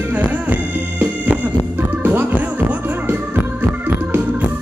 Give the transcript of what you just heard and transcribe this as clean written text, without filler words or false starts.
เออ ควักแล้วควักแล้ว